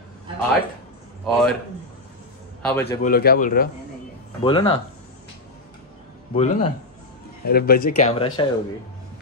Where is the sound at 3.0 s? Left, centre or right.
Left.